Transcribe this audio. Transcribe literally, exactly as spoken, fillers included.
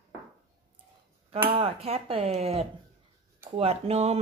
ก็แค่เปิด ขวดนม